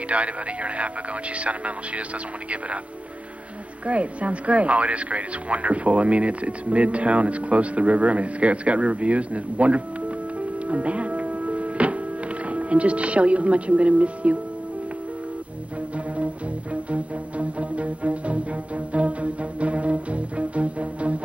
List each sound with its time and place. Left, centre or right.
0.1 s speech: right
3.8 s speech: right
16.9 s music: right